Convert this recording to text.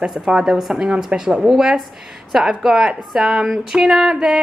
Specified there was something on special at Woolworths. So I've got some tuna there.